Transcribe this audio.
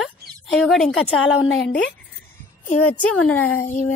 అవి కూడా ఇంకా చాలా ఉన్నాయండి. ఇవి వచ్చి మన ఇవి.